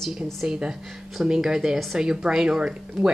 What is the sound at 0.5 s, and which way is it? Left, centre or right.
A woman's voice, centre.